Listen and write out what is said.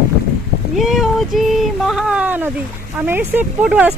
ଇଏ ହେଉଛି ମହାନଦୀ। ଆମେ ସେପଟୁ।